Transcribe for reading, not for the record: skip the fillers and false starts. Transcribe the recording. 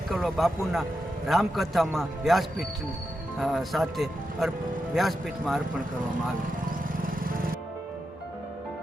બાપુના રામકથામાં વ્યાસપીઠ સાથે વ્યાસપીઠમાં અર્પણ કરવામાં આવી.